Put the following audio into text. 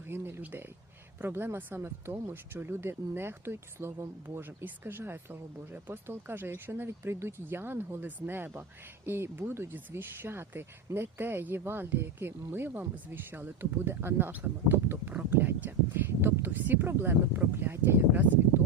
Гине людей. Проблема саме в тому, що люди нехтують Словом Божим і скажають Слово Боже. Апостол каже, якщо навіть прийдуть янголи з неба і будуть звіщати не те Євангеліє, яке ми вам звіщали, то буде анафема, тобто прокляття. Тобто всі проблеми прокляття якраз від того,